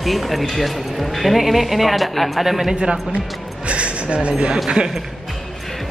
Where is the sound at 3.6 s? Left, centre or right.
Right.